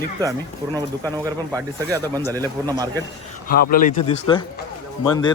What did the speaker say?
निघतो आम्ही. पूर्ण दुकान वगैरे पण पार्टी सगळे आता बंद झालेले आहे, पूर्ण मार्केट. हा आपल्याला इथे दिसतोय मंदिर.